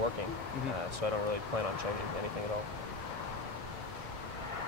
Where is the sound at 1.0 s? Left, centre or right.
Right.